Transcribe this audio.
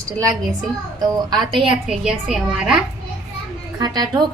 લાગે છે. તો આ તૈયાર થઈ ગયા છે અમારા ખાટા ઢોકળા.